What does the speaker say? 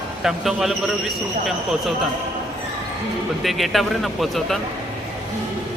टमटमवाला बरोबर 20 रुपयांत पोहोचवतात, पण ते गेटापर्यंत पोहोचवतात.